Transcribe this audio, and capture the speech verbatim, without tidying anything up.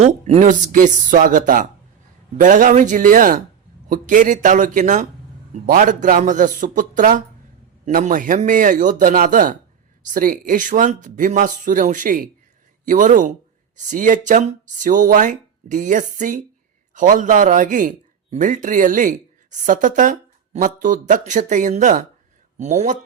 ನ್ಯೂಸ್ಗೆ ಸ್ವಾಗತ. ಬೆಳಗಾವಿ ಜಿಲ್ಲೆಯ ಹುಕ್ಕೇರಿ ತಾಲೂಕಿನ ಬಾಡ್ ಗ್ರಾಮದ ಸುಪುತ್ರ, ನಮ್ಮ ಹೆಮ್ಮೆಯ ಯೋಧನಾದ ಶ್ರೀ ಯಶವಂತ್ ಭೀಮಾ ಸೂರ್ಯವಂಶಿ ಇವರು C H M C O Y D S C ಹವಾಲ್ದಾರ್ ಆಗಿ ಮಿಲಿಟರಿಯಲ್ಲಿ ಸತತ ಮತ್ತು ದಕ್ಷತೆಯಿಂದ ಮೂವತ್ತು.